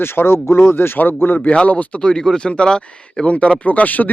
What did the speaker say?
সড়কগুলোর বেহাল অবস্থা তৈরি করেছেন তারা, এবং তারা প্রকাশ্য।